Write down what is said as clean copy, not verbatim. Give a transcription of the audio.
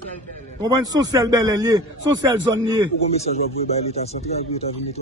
Konprann? Son sèl Bèlè li ye, son sèl zòn li ye. Ou gon mesaj wap voye bay leta santral pou yo ta vin netwaye?